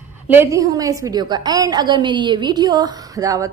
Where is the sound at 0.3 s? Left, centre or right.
Centre.